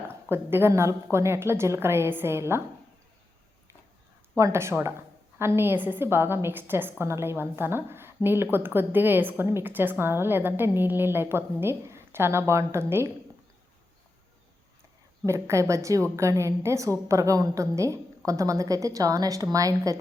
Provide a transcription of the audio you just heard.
కొద్దిగా నలుపుకొని అట్లా జీలకర్ర వేసేయాల, వంట సోడా అన్నీ వేసేసి బాగా మిక్స్ చేసుకోవాలి. ఇవంతా నీళ్ళు కొద్ది కొద్దిగా వేసుకొని మిక్స్ చేసుకోవాలి, లేదంటే నీళ్ళు నీళ్ళు అయిపోతుంది. చాలా బాగుంటుంది. మిరపకాయ బజ్జీ ఉగ్గాని అంటే సూపర్గా ఉంటుంది. కొంతమందికి అయితే చాలా ఇష్టం, మా ఆయనకైతే.